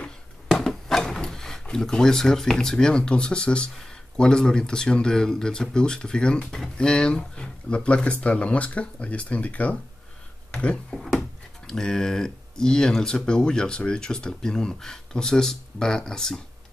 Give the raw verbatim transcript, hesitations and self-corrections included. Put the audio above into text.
Y lo que voy a hacer, fíjense bien, entonces, es cuál es la orientación del, del C P U. Si te fijan, en la placa está la muesca, ahí está indicada. ¿Okay? Eh, y en el C P U, ya les había dicho, está el pin uno. Entonces va así.